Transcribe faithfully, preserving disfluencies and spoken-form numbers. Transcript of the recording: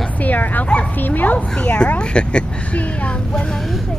See our alpha female, Sierra. She, um, when I